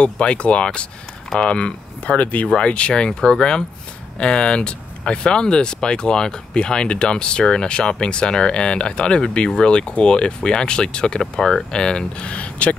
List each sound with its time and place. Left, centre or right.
0.0 s speech: left